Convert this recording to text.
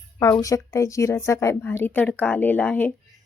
पाहू शकताय जिराचा काय भारी तडका आलेला आहे.